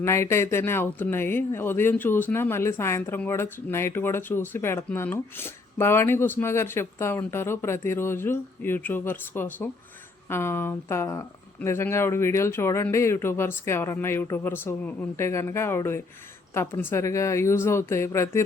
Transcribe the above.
Night అయితేనే అవుతున్నాయి. ఉదయం చూసినా మళ్ళీ సాయంత్రం కూడా నైట్ కూడా చూసి పెడుతున్నాను. భవానీ కుసుమ గారు చెప్తూ ఉంటారు ప్రతిరోజు యూట్యూబర్స్ కోసం. నిజంగా ఆవిడ వీడియోలు చూడండి. యూట్యూబర్స్కి ఎవరన్నా యూట్యూబర్స్ ఉంటే కనుక ఆవిడ తప్పనిసరిగా యూజ్ అవుతాయి. ప్రతి.